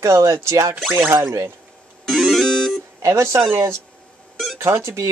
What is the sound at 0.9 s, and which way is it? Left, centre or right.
Speech, right.